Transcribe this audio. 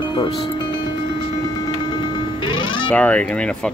Purse. Sorry, I didn't mean to fuck.